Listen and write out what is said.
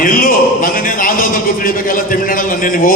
ಎಲ್ಲೂ ನನ್ನನ್ನೇನು ಆಂಧ್ರದಲ್ಲಿ ಗೊತ್ತಿಡಬೇಕಲ್ಲ, ತಮಿಳ್ನಾಡಲ್ಲಿ ನನ್ನೇನು.